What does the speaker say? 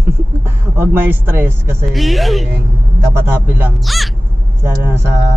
Huwag may stress kasi dapat happy lang. Lalo na sa